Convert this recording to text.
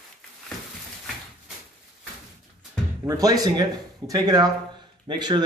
In replacing it, you take it out, make sure